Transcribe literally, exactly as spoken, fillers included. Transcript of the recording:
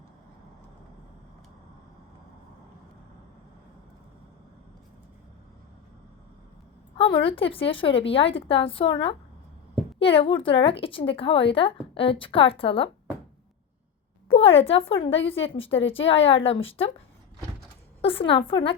Hamuru tepsiye şöyle bir yaydıktan sonra yere vurdurarak içindeki havayı da çıkartalım. Bu arada fırında yüz yetmiş dereceye ayarlamıştım. Isınan fırına